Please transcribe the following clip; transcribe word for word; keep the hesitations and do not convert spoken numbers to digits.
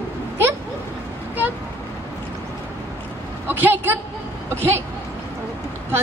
끝? 끝. 오케이, 끝. 오케이.